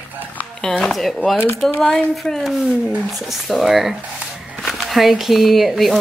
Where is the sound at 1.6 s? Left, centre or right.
Centre.